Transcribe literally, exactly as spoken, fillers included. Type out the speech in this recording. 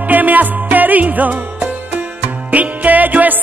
Que me has querido y que yo he